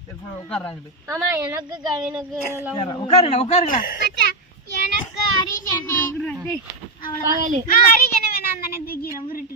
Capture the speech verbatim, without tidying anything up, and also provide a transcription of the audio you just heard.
சரி, போ, உட்கார்றாங்கிட்டு. ஆமா, எனக்கு கவினுக்கு எல்லாம். உட்காருங்கடா, உட்காருங்கடா. மச்சான், எனக்கு ஹரிஜனே. பகலு. ஹரிஜனை வேணாம் தானே தூக்கிறேன் உருட்டு.